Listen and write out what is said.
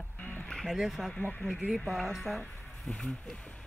Mai ales acum cum e gripa asta.